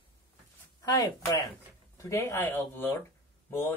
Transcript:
Hi friends, today I upload more.